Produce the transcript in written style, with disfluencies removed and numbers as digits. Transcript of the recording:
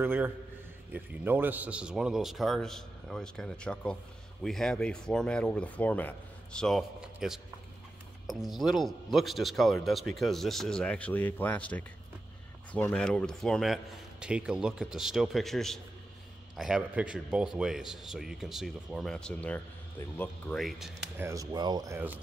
Earlier, if you notice, this is one of those cars, I always kind of chuckle, we have a floor mat over the floor mat. So it's a little, looks discolored. That's because this is actually a plastic floor mat over the floor mat. Take a look at the still pictures. I have it pictured both ways, so you can see the floor mats in there. They look great, as well as